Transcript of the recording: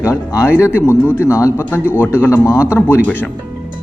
1345 വോട്ടുകളുടെ മാത്രം ഭൂരിപക്ഷം.